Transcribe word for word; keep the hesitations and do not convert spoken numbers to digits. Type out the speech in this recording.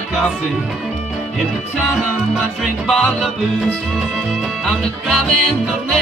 Coffee. Every time I drink a bottle of booze, I'm just driving.